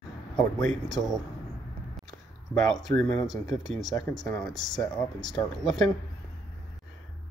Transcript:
I would wait until about 3 minutes and 15 seconds, and I would set up and start lifting.